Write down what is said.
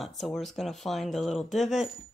So we're just going to find the little divot.